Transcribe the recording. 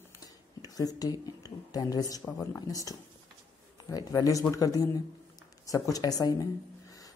into 50 into 10 raised power -2, right. Values put कर दी हमने, सब कुछ ऐसा ही में।